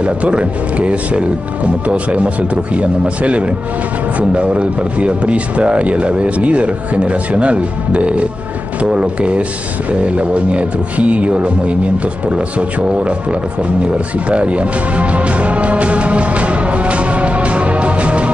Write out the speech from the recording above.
La Torre, que es, como todos sabemos, el trujillano más célebre, fundador del Partido Aprista y a la vez líder generacional de todo lo que es la Bohemia de Trujillo, los movimientos por las 8 horas, por la reforma universitaria.